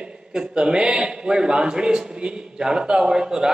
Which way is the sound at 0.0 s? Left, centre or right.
Centre.